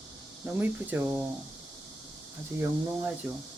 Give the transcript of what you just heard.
너무 이쁘죠? 아주 영롱하죠?